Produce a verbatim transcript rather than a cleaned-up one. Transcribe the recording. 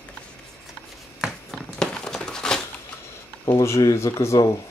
Положи, заказал.